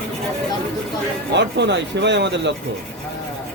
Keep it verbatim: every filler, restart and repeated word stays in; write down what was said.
অর্থ নাই, সেবাই আমাদের লক্ষ্য।